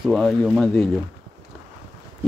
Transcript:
Του Άγιου Μανδύλιου.